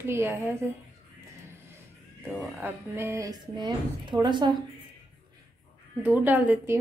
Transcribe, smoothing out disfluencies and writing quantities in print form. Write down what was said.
लिया है। तो अब मैं इसमें थोड़ा सा दूध डाल देती हूँ।